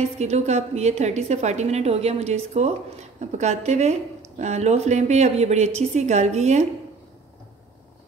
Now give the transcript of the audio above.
इसकी लुक। अब ये 30 से 40 मिनट हो गया मुझे इसको पकाते हुए लो फ्लेम पे। अब ये बड़ी अच्छी सी गल गई है।